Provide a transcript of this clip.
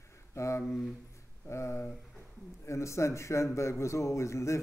In a sense, Schoenberg was always living.